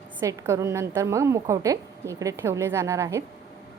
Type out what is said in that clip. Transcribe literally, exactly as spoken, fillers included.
Set करून नंतर मग मुखवटे इकडे ठेवले जाणार आहेत.